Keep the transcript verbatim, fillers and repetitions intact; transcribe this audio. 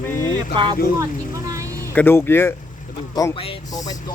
ปลาบู กินบ่ได้ กระดูกเยอะ ต้อง ไปตกไป